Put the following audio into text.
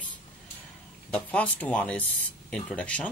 The first one is introduction.